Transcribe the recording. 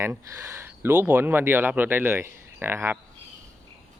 นซ์ รู้ผลวันเดียวรับรถได้เลยนะครับ